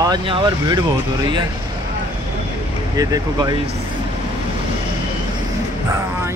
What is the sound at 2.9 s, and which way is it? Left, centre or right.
Speech, centre.